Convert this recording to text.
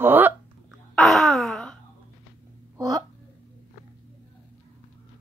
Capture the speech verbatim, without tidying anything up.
What? Ah! What?